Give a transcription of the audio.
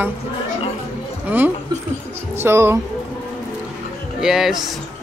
So, yes.